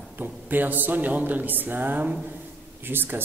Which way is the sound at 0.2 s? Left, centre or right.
Right.